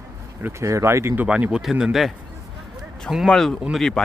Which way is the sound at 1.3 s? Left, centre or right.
Centre.